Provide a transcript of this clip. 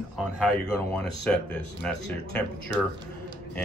On how you're going to want to set this, and that's your temperature.